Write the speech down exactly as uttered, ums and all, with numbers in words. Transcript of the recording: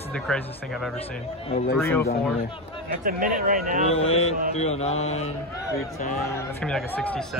This is the craziest thing I've ever seen. Oh, three oh four. That's a minute right now. three oh eight, three oh nine, three ten. That's gonna be like a sixty-seven.